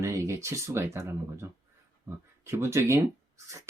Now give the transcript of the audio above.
이게 칠 수가 있다라는 거죠. 기본적인.